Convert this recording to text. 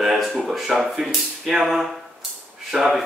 Desculpa, chave Phillips pequena, chave